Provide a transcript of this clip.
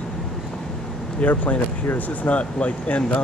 The airplane appears, it's not like end on.